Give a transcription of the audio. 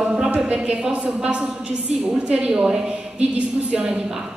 Proprio perché fosse un passo successivo, ulteriore, di discussione e dibattito.